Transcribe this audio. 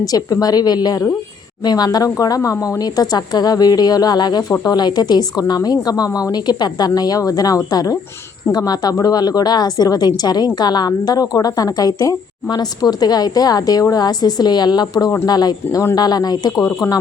చెప్పి మరీ వెళ్ళారు. మేమందరం కూడా మా మౌనితో చక్కగా వీడియోలు అలాగే ఫోటోలు అయితే తీసుకున్నాము. ఇంకా మా మౌనికి పెద్ద అన్నయ్య వదిన అవుతారు. ఇంకా మా తమ్ముడు వాళ్ళు కూడా ఆశీర్వదించారు. ఇంకా అలా అందరూ కూడా తనకైతే మనస్ఫూర్తిగా అయితే ఆ దేవుడు ఆశీస్సులు ఎల్లప్పుడూ ఉండాలని అయితే కోరుకున్నాం.